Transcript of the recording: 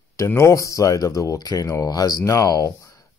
The north side of the volcano has now